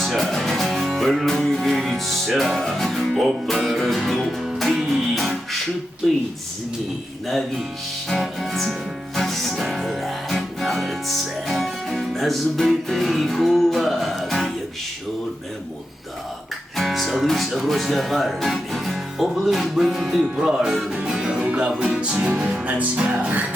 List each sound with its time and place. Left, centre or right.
0.0 s music: centre
8.1 s music: centre
16.7 s speech: centre
19.3 s music: centre; by 23.5 s right